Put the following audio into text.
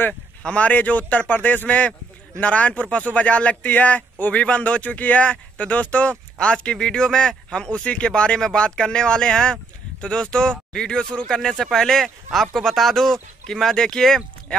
हमारे जो उत्तर प्रदेश में नारायणपुर पशु बाजार लगती है वो भी बंद हो चुकी है। तो दोस्तों आज की वीडियो में हम उसी के बारे में बात करने वाले हैं। तो दोस्तों वीडियो शुरू करने से पहले आपको बता दूं कि मैं देखिए।